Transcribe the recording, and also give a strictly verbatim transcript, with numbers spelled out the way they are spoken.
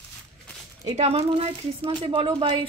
এটা আমার মনে হয় ক্রিসমাসে বলো বা এই।